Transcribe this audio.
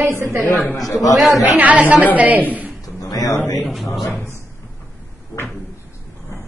6 يا جماعة؟ 840 على 5000. 840.